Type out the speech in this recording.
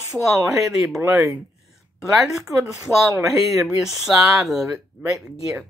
Swirl the helium balloon, but I'm just going to swirl the helium inside of it, make it get